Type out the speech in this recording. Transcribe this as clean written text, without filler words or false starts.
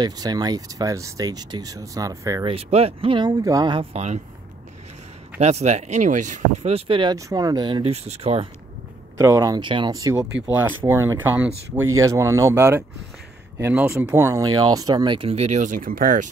Safe to say my E55 is a stage 2, so it's not a fair race. But, you know, we go out and have fun. That's that. Anyways, for this video, I just wanted to introduce this car, throw it on the channel, see what people ask for in the comments, what you guys want to know about it. And most importantly, I'll start making videos in comparison.